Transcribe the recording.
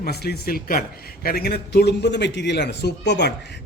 Muslin സിൽക്കാണ്. കാരണം ഇങ്ങനെ തുളുമ്പുന്ന മെറ്റീരിയലാണ്, സൂപ്പറാണ്.